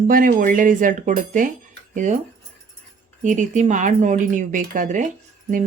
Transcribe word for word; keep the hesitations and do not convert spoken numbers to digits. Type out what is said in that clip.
ಒಳ್ಳೆ ರಿಸಲ್ಟ್ ಕೊಡುತ್ತೆ ಇದು. ಈ ರೀತಿ ಮಾಡಿ ನೋಡಿ ನೀವು ಬೇಕಾದರೆ. ನಿಮ್ಮ.